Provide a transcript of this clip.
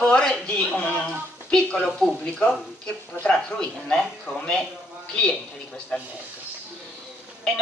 Favore di un piccolo pubblico che potrà fruirne come cliente di questo albergo. E